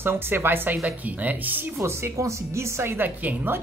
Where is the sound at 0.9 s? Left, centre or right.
Right.